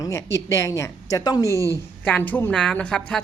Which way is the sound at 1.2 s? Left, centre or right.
Left.